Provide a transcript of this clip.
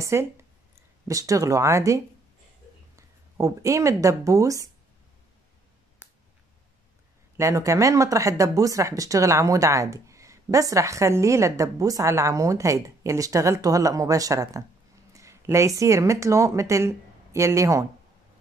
بشتغله عادي، وبقيم الدبوس لأنه كمان مطرح الدبوس رح بشتغل عمود عادي، بس رح خليه للدبوس على العمود هيدا يلي اشتغلته هلأ مباشرة ليصير مثله مثل يلي هون.